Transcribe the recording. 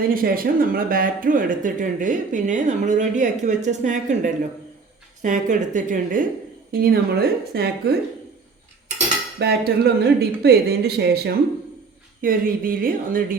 അതിനുശേഷം നമ്മൾ ബാറ്ററും എടുത്തിട്ടുണ്ട്. പിന്നെ നമ്മൾ റെഡിയാക്കി വെച്ച സ്നാക്ക് ഉണ്ടല്ലോ, സ്നാക്ക് എടുത്തിട്ടുണ്ട്. ഇനി നമ്മൾ സ്നാക്ക് ബാറ്ററിലൊന്ന് ഡിപ്പ് ചെയ്തതിന് ശേഷം ഈ ഒരു രീതിയിൽ ഒന്ന്.